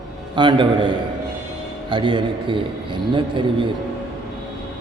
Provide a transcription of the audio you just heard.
ஆண்டவரே, அடியனுக்கு என்ன தருவீர்?